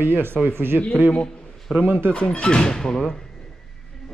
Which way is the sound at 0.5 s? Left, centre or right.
Right.